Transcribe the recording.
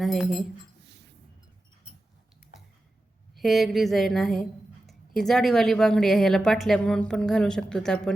आहे. हे एक डिझाईन आहे. ही जाडीवाली बांगडी आहे, याला पाटल्या म्हणून पण घालू शकतो आपण.